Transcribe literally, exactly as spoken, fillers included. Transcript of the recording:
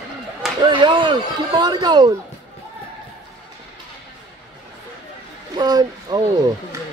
There you go. Keep on going. Come on. Oh.